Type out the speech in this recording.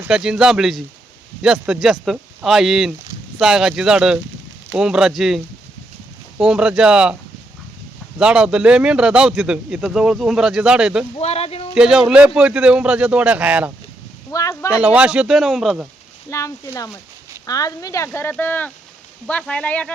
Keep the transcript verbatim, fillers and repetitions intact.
काची आणि जांभळीची जास्तीत जास्त आईन सागाची झाडं, उंबराची, उंबराच्या झाडावर तर लय मेंढरं धावतीत. इथं जवळच उंबराची झाड आहेत, बोराची. त्याच्यावर लय पळते ते उंबराच्या दोड्या खायला. वास. त्यांना वास येतोय ना उंबराचा. लांबची लांबच. आज मेंढ्या घरात बसायला एका.